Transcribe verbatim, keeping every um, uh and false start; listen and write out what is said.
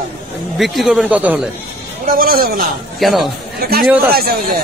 বিক্রি করবেন কত হলে? ওটা বলা যাবে না। কেন? নিয়ত আছে।